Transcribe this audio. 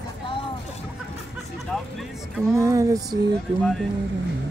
Sit down, please. Come on.